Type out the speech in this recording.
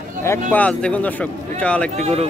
1.5। দেখুন দর্শক, বিশাল একটি গরু।